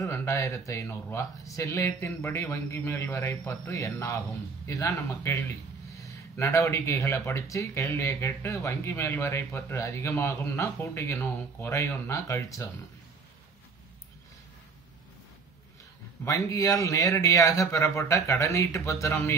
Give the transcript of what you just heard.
2500 ரூபா. செல்லேட்டின்படி வங்கி மேல் வரை பற்று என்னாகும்? இதுதான் நம்ம கேள்வி. நடவடிக்கைகளை படித்து கேள்வியை கேட்டு வங்கி மேல் வரை பற்று அதிகமாகும்னா கூட்டிக்கணும், குறையும்னா கழிச்சிடணும். வங்கியால் நேரடியாக பெறப்பட்ட கடனீட்டு பத்திரம்.